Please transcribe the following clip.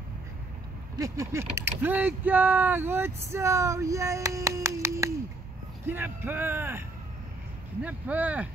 Flinke, goed zo, jee. Knippen. Knippen.